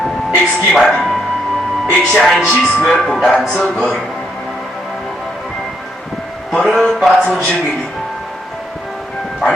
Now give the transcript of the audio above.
एक स्कीम आली, 180 स्क्वेअर फुटांचं घर. परत 5 वर्ष गेली. आणि